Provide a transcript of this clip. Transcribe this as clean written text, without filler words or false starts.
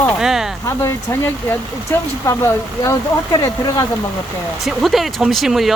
네. 밥을 저녁 점심밥을 호텔에 들어가서 먹었대요. 호텔 점심을요?